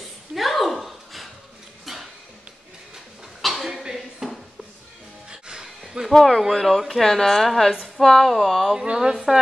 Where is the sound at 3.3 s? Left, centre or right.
Centre.